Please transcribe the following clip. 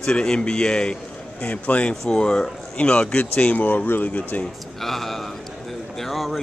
To the NBA and playing for, you know, a good team or a really good team? They're already.